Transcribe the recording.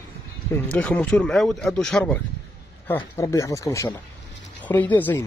قال لكم موتور معاود عنده شهر برك. ها ربي يحفظكم ان شاء الله. خريده زينة.